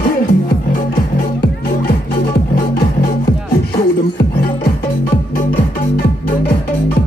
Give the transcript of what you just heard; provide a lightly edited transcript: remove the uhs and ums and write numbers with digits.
Show them.